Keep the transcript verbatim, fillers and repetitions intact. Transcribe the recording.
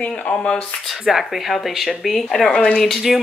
Almost exactly how they should be. I don't really need to do